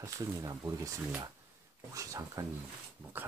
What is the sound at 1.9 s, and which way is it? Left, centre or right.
Speech, right.